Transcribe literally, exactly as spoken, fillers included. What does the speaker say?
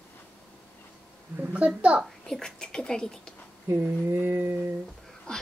わかった。でくっつけたりできる。へえ。あ。